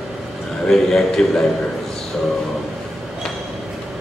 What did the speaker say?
Very active libraries. So.